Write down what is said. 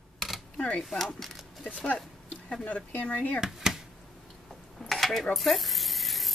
All right, well, guess what? I have another pan right here. Spray it real quick.